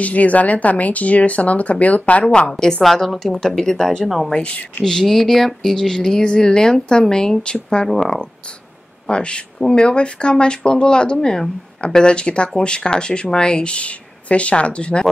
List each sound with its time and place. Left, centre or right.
0.0 s speech: left
2.8 s speech: centre
4.0 s speech: centre
4.3 s speech: left
4.8 s speech: centre